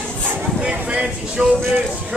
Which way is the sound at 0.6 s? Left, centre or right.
Right.